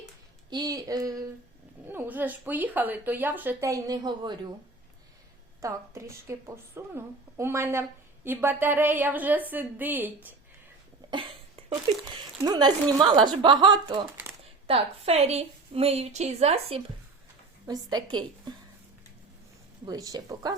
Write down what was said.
І ну, вже ж поїхали, то я вже те й не говорю. Так, трішки посуну. У мене і батарея вже сидить. Ну, назнімала ж багато. Так, Фері, миючий засіб. Ось такий. Ближче показую.